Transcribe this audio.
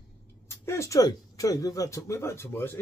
Yeah, it's true. True. We've had to worse.